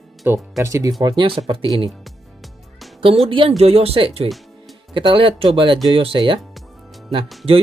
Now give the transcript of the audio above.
Tuh, versi defaultnya seperti ini. Kemudian Joyose cuy. Kita lihat, coba lihat Joyose ya. Nah,